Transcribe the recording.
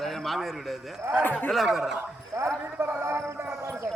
மாமியார் வீடு அது. நல்லா உட்கார்றா. சார், வீட்டு பக்கம் எல்லாரும் இருக்காங்க பாரு சார்.